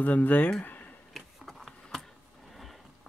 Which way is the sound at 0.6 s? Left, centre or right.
Left.